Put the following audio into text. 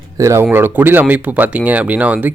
இதில் அவங்களோட குடில் அமைப்பு பார்த்தீங்க அப்படின்னா வந்து